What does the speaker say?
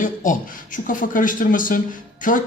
10. Şu kafa karıştırmasın. Kök